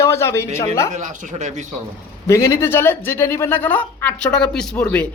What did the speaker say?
দেওয়া যাবে ইনশাল্লাহ। 800 টাকা পিস পড়বে। ভেঙে নিতে চাইলে যেটা নেবেন না কেন 800 টাকা পিস পড়বে।